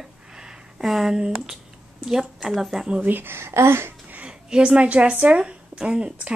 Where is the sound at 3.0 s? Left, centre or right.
Right.